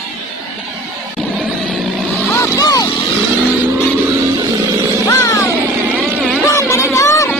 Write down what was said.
Okay. Wow. Run, manager.